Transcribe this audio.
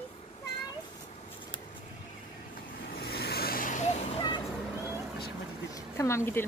Aşkım hadi gidelim. Tamam gidelim.